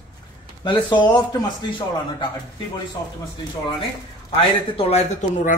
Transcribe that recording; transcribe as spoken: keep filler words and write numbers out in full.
നല്ല soft muslin ഷോളാണ് കേട്ടോ. അടിപൊളി സോഫ്റ്റ് മസ്ലിൻ ഷോളാണ്. ആയിരത്തി തൊള്ളായിരത്തി തൊണ്ണൂറാണ്.